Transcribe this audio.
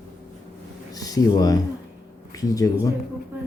CY. B제곱은? 제곱은.